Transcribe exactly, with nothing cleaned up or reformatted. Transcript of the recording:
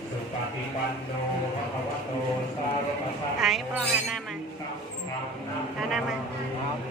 สุปฏิปันโนภะคะวะโตสาวกสัง ไหนพ่อหันหน้ามา หันหน้ามา